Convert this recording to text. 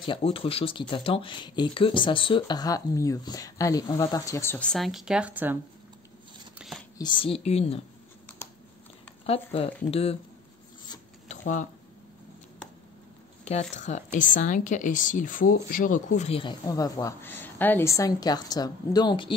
Qu'il y a autre chose qui t'attend et que ça sera mieux. Allez, on va partir sur 5 cartes. Ici, une, hop, 2, 3, 4 et 5. Et s'il faut, je recouvrirai. On va voir. Allez, 5 cartes. Donc,